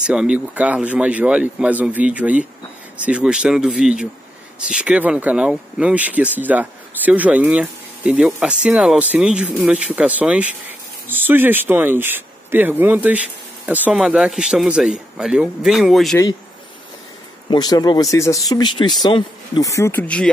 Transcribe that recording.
Seu amigo Carlos Magioli com mais um vídeo aí. Vocês gostando do vídeo, se inscreva no canal, não esqueça de dar seu joinha, entendeu? Assina lá o sininho de notificações, sugestões, perguntas, é só mandar que estamos aí, valeu? Venho hoje aí mostrando para vocês a substituição do filtro de